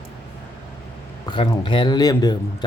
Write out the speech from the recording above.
ประกันของแท้และเลี่ยมเดิม